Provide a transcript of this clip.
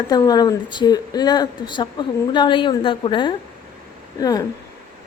மற்றவங்களால வந்துச்சு, இல்லை சப்போஸ் உங்களாலேயே வந்தால் கூட.